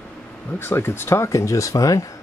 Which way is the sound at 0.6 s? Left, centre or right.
Left.